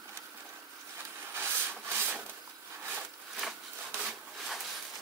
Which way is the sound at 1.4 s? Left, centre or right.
Right.